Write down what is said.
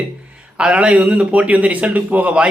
அதனால் இது வந்து இந்த போட்டி வந்து ரிசல்ட்டுக்கு போக வாய்ப்பு.